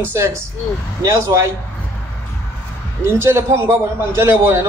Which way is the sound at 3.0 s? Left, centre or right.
Right.